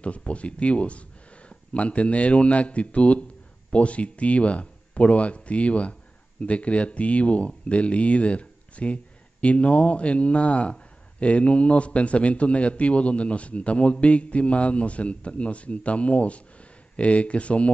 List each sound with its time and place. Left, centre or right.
0.0 s speech: left